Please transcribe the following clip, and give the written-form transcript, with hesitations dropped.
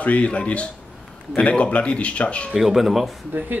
Really like this. And then got bloody discharge. You open the mouth. The head.